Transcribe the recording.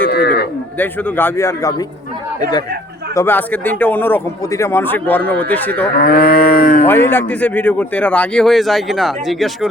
চিত্র দেবো। এটাই শুধু গাভী আর গাভী, এই দেখেন। তবে আজকের দিনটা অন্যরকম, প্রতিটা মানুষের গরমে অতিষ্ঠিত, ভয়ই লাগতেছে ভিডিও করতে, এরা রাগী হয়ে যায় কিনা জিজ্ঞেস।